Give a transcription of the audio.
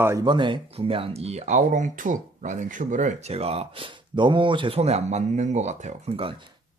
이번에 구매한 이 아오롱2라는 큐브를 제가 너무 제 손에 안 맞는 것 같아요. 그러니까